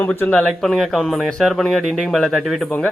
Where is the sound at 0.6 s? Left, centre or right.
Centre.